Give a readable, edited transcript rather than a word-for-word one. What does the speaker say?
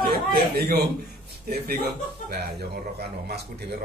Dia bingung. Dia bingung. Lah ya ngono kan masku dhewe.